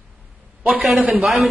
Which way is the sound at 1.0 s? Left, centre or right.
Right.